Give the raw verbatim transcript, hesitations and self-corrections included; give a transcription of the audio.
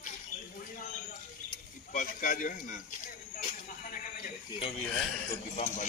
पक्का जो है ना, जो भी है तो डिब्बा में।